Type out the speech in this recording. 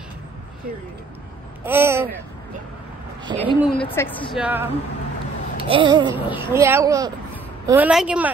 Period. Yeah, he moving to Texas, y'all. Yeah, I want when I get my.